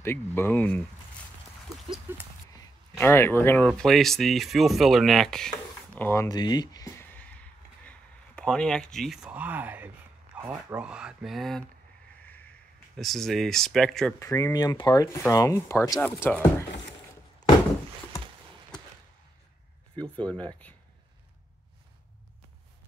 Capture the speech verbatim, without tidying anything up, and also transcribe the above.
Big bone. All right, we're gonna replace the fuel filler neck on the Pontiac G five. Hot rod, man. This is a Spectra Premium part from Parts Avatar. Fuel filler neck.